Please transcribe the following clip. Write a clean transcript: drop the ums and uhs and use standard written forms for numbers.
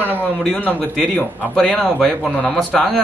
பண்ண முடியும்னு நமக்கு தெரியும். அப்புறம் ஏன் நம்ம பயப்படணும்? நம்ம ஸ்ட்ராங்கா.